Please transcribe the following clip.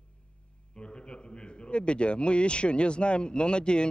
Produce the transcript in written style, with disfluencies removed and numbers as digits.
Лебедя мы еще не знаем, но надеемся.